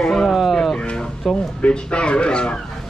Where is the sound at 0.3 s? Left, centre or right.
Centre.